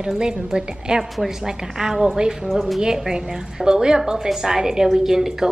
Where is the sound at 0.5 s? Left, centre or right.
Right.